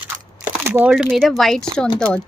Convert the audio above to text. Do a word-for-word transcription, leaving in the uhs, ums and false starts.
Gold మీద white స్టోన్తో.